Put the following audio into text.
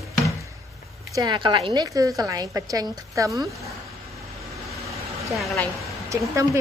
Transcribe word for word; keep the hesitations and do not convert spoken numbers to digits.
ចាកន្លែងនេះគឺកន្លែងបញ្ចេញខ្ទឹមចាកន្លែងបញ្ចេញខ្ទឹម។